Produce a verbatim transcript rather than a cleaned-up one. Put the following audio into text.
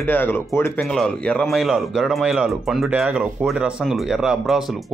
డేగలు, కోడి పింగళాలు, ఎర్ర మైలాలు, గరుడ మైలాలు, పండు డేగలు, కోడి రసంగులు, ఎర్ర అబ్రాసులు.